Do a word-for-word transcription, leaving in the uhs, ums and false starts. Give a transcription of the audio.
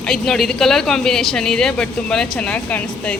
ಇದು ನೋಡಿ, ಇದು ಕಲರ್ ಕಾಂಬಿನೇಷನ್ ಇದೆ, ಬಟ್ ತುಂಬಾ ಚೆನ್ನಾಗಿ ಕಾಣಿಸ್ತಾ ಇದೆ.